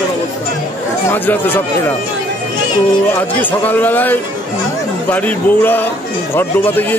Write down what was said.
অবস্থা, মাঝরাতে সব ফেরা। তো আজকে সকালবেলায় বাড়ির বউরা ঘর ডোবাতে গিয়ে।